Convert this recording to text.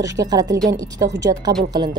Qaratilgan ikkita hujjat qabul qilindi.